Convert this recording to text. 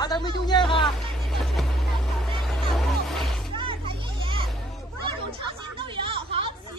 没9年哈。各种车型都有，好。